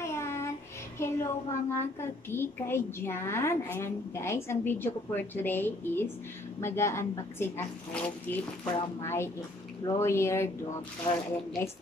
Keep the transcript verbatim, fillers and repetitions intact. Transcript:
Ayan. Hello mga kakikay dyan. Ayan guys, ang video ko for today is mag-unboxing ako gift from my employer daughter. Ayan guys.